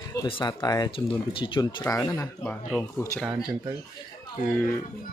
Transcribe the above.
ដោយសារតែចំនួនប្រជាជនច្រើនណាបាទរងគ្រោះច្រើនអញ្ចឹងទៅគឺ។